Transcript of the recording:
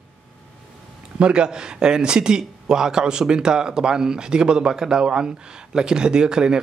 Marka City waxaa ka cusub intaa dabcan xidigo badan baa ka dhaawacan, laakiin xidigo kale inay.